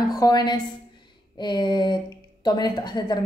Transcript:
Jóvenes tomen estas determinaciones.